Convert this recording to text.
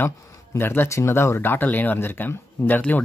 இந்த இடத்துல சின்னதாக ஒரு டாட்டர் லைன் வரைஞ்சிருக்கேன். இந்த இடத்துலையும்.